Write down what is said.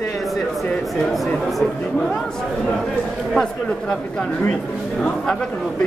C'est l'ignorance. Parce que le trafiquant, lui, avec nos pays,